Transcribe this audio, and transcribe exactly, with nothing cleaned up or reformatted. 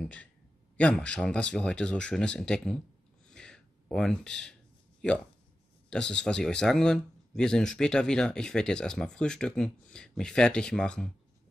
Ja, mal schauen, was wir heute so Schönes entdecken. Und ja, das ist, was ich euch sagen will. Wir sehen uns später wieder. Ich werde jetzt erstmal frühstücken, mich fertig machen.